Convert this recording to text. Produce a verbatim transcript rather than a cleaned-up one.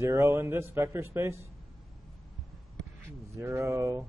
Zero in this vector space. Zero.